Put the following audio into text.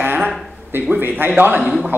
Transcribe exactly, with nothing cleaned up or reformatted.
Đó, thì quý vị thấy đó là những hậu.